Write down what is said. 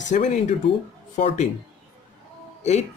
7 into 2 14, 8.